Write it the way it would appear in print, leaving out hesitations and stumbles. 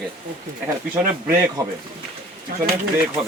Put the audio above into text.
এখানে পিছনে ব্রেক হবে, পিছনে ব্রেক হবে।